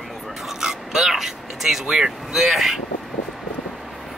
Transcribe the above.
Remover. Ugh, it tastes weird. Ugh.